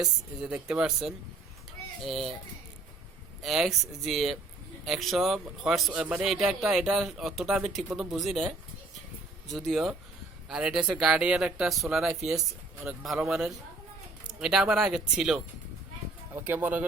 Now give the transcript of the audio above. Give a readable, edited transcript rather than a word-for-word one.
এই যে দেখতে পাচ্ছেন XG 100 horse, মানে এটা একটা, এটা অতটা আমি ঠিক মতো বুঝি না যদিও। আর এটা হচ্ছে গার্ডিয়ান একটা সোলার আইপিএস, অনেক ভালো মানের। এটা আমার আগে ছিল, আমাকে মনে।